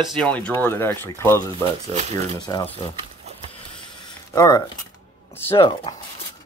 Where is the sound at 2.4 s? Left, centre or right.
Centre.